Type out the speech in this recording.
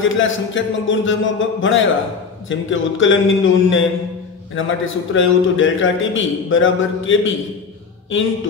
જેટલા સંખ્યાત્મક ગુણધર્મ ભણાવ્યા, જેમ કે ઉત્કલન બિંદુ ઉન્નયન, એના માટે સૂત્ર એવું હતું ડેલ્ટા ટીબી બરાબર કેબી ઇન્ટુ.